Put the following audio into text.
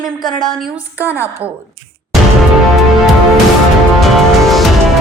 Kannada news, Khanapur.